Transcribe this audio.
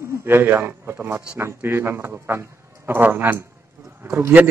ya, yang otomatis nanti memerlukan ruangan. Kerugian.